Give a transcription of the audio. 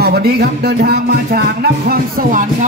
วันนี้ครับเดินทางมาจากนครสวรรค์ครับ